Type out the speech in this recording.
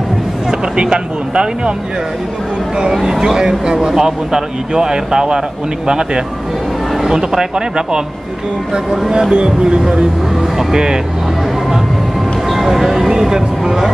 Seperti ikan buntal ini Om. Iya, itu buntal hijau air tawar. Oh, buntal hijau air tawar, unik banget ya. Untuk per ekornya berapa Om? Itu per ekornya 25.000. Oke. Ada ini ikan sebelah.